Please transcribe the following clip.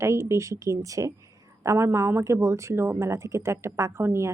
বেশি কিনছে। আমার মা আমাকে বলছিল মেলা থেকে তো একটা পাখাও নিয়ে।